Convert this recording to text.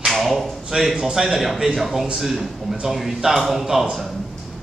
好，所以 cos 的两倍角公式，我们终于大功告成。